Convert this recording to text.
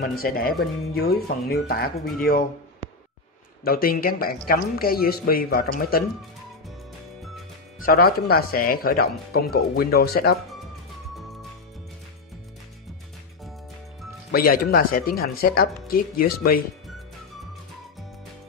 Mình sẽ để bên dưới phần miêu tả của video. Đầu tiên các bạn cắm cái USB vào trong máy tính. Sau đó chúng ta sẽ khởi động công cụ Windows Setup. Bây giờ chúng ta sẽ tiến hành setup chiếc USB.